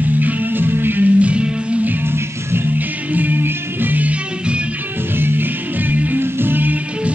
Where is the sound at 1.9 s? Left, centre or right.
Right.